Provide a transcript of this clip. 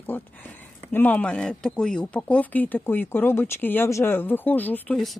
Нема в мене такої упаковки і такої коробочки. Я вже виходжу з тої ситуації.